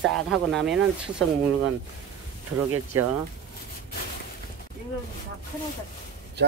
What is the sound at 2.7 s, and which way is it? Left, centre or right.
Speech, right.